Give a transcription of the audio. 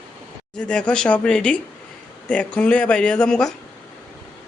যে দেখো সব রেডি, তো এখন লইয়া বাইরে যাবো গা।